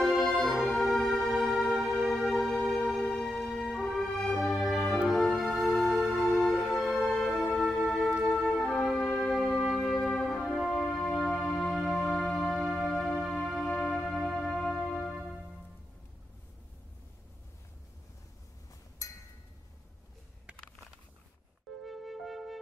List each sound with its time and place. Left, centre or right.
0.0 s music: centre
8.6 s music: centre
10.4 s music: centre
11.0 s music: centre
11.7 s music: centre
13.7 s music: centre
19.0 s a sound: left
21.8 s music: centre